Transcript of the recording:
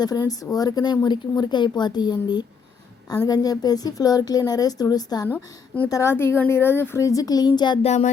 Friends, ఊరికనే మురికి మురికి అయిపోతాయండి. అందుకని చెప్పేసి ఫ్లోర్ క్లీనర్ వేసి తుడుస్తాను. ఇంక తర్వాత ఇదిగోండి ఈరోజు ఫ్రిడ్జ్ క్లీన్ చేద్దామని.